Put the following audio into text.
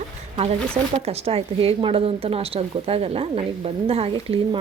ಹಾಗಾಗಿ ಸ್ವಲ್ಪ ಕಷ್ಟ ಆಯಿತು. ಹೇಗೆ ಮಾಡೋದು ಅಂತಲೂ ಅಷ್ಟಾಗಿ ಗೊತ್ತಾಗಲ್ಲ. ನನಗೆ ಬಂದ ಹಾಗೆ ಕ್ಲೀನ್.